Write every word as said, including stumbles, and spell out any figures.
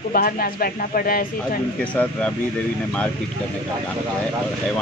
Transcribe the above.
को बाहर में आज बैठना पड़ रहा है ऐसी आज उनके साथ राबड़ी देवी ने मारपीट करने का काम किया है और हैवान।